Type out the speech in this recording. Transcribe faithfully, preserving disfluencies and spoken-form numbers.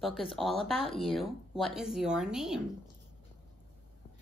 Book is all about you. What is your name?